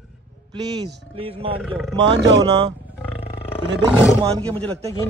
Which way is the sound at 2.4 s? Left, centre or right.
Centre.